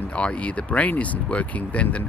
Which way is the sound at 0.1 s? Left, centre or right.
Left.